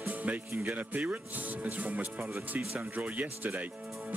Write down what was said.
Making an appearance. This one was part of the tea time draw yesterday.